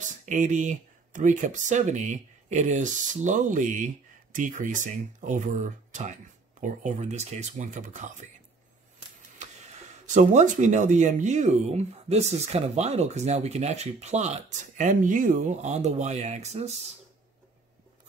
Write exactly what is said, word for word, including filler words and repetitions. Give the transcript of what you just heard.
eighty, three cups seventy. It is slowly decreasing over time, or over, in this case, one cup of coffee. So once we know the M U, this is kind of vital because now we can actually plot M U on the y-axis.